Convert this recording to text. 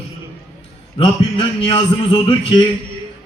Rabbimden niyazımız odur ki.